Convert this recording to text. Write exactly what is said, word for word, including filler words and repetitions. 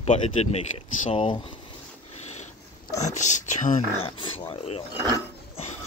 But it did make it. So let's turn that flywheel.